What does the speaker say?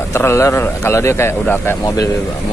Trailer, kalau dia kayak udah kayak mobil.